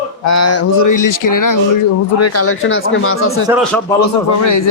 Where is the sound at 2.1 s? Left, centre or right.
Left.